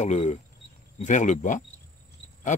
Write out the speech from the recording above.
Vers le bas.